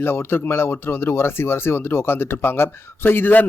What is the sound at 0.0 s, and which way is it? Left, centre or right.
A man's voice, left.